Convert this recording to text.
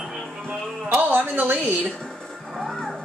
Oh, I'm in the lead.